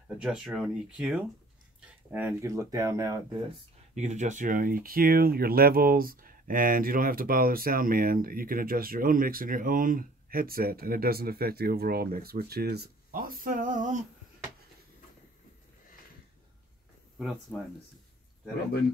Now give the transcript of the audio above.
Adjust your own EQ. And you can look down now at this. You can adjust your own EQ, your levels, and you don't have to bother Soundman. You can adjust your own mix in your own headset, and it doesn't affect the overall mix, which is awesome. What else am I missing? Well, then.